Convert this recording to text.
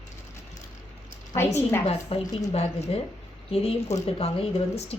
Icing back, piping bag இது. இதையும் கொடுத்துருக்காங்க. இது வந்து.